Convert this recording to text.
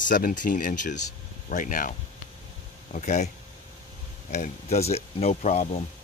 17 inches right now. Okay? And does it no problem.